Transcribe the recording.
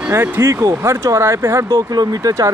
ठीक हो, हर चौराहे पे, हर 2 किलोमीटर 4।